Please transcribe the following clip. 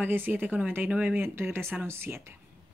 Pagué $7.99, regresaron 7.